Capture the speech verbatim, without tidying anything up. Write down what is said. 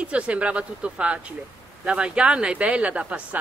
All'inizio sembrava tutto facile. La Valganna è bella da passare.